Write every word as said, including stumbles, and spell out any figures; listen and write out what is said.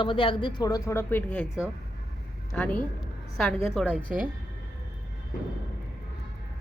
त्यामध्ये अगदी थोडं थोडं पीठ घ्यायचं आणि सांडगे तोडायचे.